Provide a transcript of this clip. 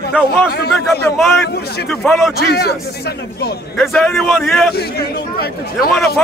That wants to make up their mind to follow Jesus? Is there anyone here? You want to